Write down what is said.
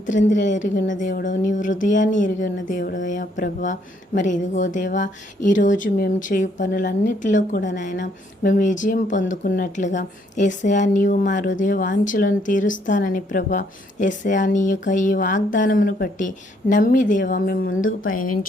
అంతరింద్రియాలు ఎరిగి ఉన్న దేవుడు, నీ హృదయాన్ని ఎరిగి ఉన్న దేవుడు అయ్యా ప్రభువా. మరి ఇదిగో దేవా, ఈరోజు మేము చేయు పనులన్నిటిలో కూడా నాయన మేము విజయం పొందుకున్నట్లుగా యేసయ్యా నీవు మా హృదయ వాంఛలను తీరుస్తానని ప్రభా, యేసయ్యా నీ యొక్క ఈ వాగ్దానమును బట్టి నమ్మి దేవా మేము ముందుకు పయనించు.